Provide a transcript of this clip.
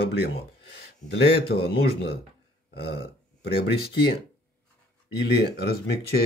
Проблему. Для этого нужно приобрести или размягчающий.